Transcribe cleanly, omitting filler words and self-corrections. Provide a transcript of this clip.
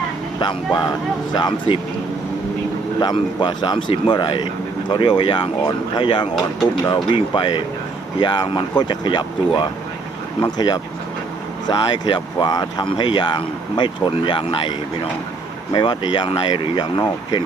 ต่ำกว่า 30 ต่ำกว่า 30 เมื่อไหร่เขาเรียกว่ายางอ่อน ถ้ายางอ่อนปุ๊บเราวิ่งไป ยางมันก็จะขยับตัว มันขยับ ซ้ายขยับขวาทำให้ยางไม่ทนยางในพี่น้อง ไม่ว่าจะยางในหรือยางนอกเช่น